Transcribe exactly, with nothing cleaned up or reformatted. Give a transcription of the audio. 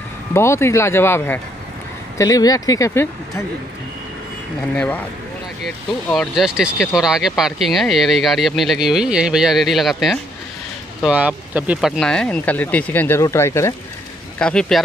बहुत ही लाजवाब है। चलिए भैया ठीक है फिर, thank you, धन्यवाद। गेट टू और जस्ट इसके थोड़ा आगे पार्किंग है, ये रही गाड़ी अपनी लगी हुई, यही भैया रेडी लगाते हैं। तो आप जब भी पटना आए इनका लिट्टी चिकन ज़रूर ट्राई करें, काफ़ी प्यारा।